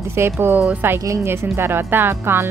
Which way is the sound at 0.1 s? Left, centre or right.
Right.